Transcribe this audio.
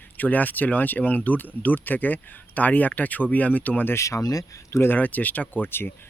চলে আসছে লঞ্চ এবং দূর দূর থেকে তারই একটা ছবি আমি তোমাদের সামনে তুলে ধরার চেষ্টা করছি।